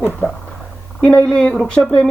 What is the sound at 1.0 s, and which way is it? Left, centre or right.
Speech, centre.